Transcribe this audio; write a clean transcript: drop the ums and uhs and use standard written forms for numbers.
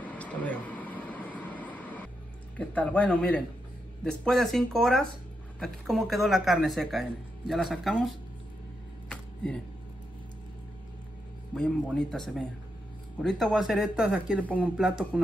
Hasta luego. ¿Qué tal? Bueno, miren, después de 5 horas, aquí como quedó la carne seca, miren. Ya la sacamos. Miren, bien bonita se ve. Ahorita voy a hacer estas, aquí le pongo un plato con